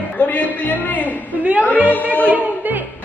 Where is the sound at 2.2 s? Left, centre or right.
Right.